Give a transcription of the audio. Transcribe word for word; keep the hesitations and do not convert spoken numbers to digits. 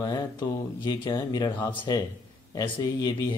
है, तो ये क्या है, मिरर हाफ्स है। ऐसे ही ये भी है।